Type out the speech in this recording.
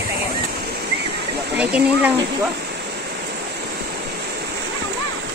Ay, kinilaw.